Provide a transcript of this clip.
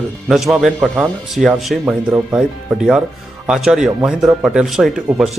Najmaben Pathan, CRC મહેન્દ્રભાઈ પઢિયાર, આચાર્ય મહેન્દ્ર પટેલ સહિત ઉપસ્થિત.